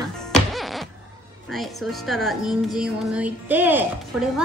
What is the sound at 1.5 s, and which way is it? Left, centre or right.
A woman's voice, centre.